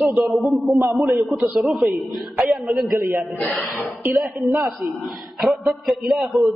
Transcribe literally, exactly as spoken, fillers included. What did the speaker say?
Doon ugu maamulaya, ku tasarufayay ayaan magan gelayaa. Ilaahi nnaasi, dadka ilaahooda.